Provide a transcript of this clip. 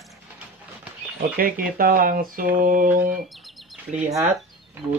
Oke, kita langsung lihat.